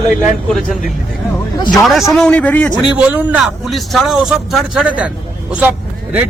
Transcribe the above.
Land করেছেন দিল্লি থেকে। ঝড়ের সময় উনি বেরিয়েছেন। উনি বলুন না, পুলিশ ছাড়া ওসব ছেড়ে দেন, ওসব রেড।